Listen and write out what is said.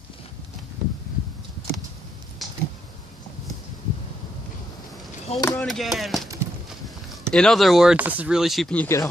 Home run again. In other words, this is really cheap and you get a